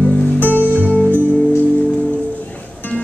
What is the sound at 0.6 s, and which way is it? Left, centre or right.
Music, right.